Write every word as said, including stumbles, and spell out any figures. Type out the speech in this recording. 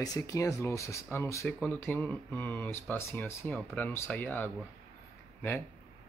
Sequinhas as louças, a não ser quando tem um, um espacinho assim, ó, pra não sair a água, né?